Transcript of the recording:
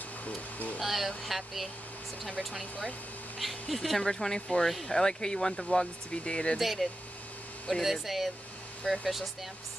Cool, cool. Hello, happy September 24th. September 24th. I like how you want the vlogs to be dated. Dated. What do they say for official stamps?